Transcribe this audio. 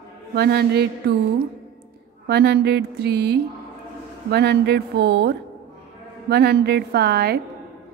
102, 103, 104, 105.